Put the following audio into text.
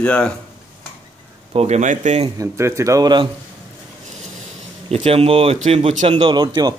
Ya poco quemaete entre esto y la obra. Y estoy embuchando los últimos.